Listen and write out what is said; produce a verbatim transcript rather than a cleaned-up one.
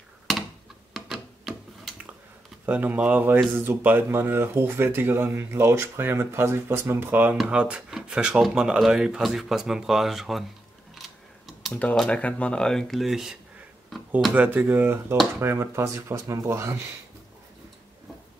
Weil normalerweise, sobald man eine hochwertigeren Lautsprecher mit Passivbassmembran hat, verschraubt man alleine die Passivbassmembran schon. Und daran erkennt man eigentlich hochwertige Lautsprecher mit Passivbassmembran.